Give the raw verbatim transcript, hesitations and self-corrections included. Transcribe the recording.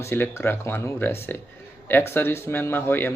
Select રાખવાનું રહેશે. X સર્વિસમેનમાં હોય એમ.